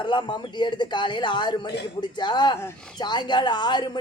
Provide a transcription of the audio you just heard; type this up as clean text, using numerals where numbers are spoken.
மம்முட்டி எடுத்து காலையில 6 மணிக்கு பிடிச்சா சாயங்காலம் 6 மணி.